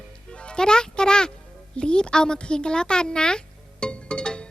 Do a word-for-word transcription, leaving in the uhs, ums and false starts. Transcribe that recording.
ก็ได้ก็ได้ รีบเอามาคืนกันแล้วกันนะ